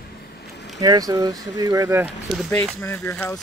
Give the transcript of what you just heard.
Here, so this will be where the basement of your house.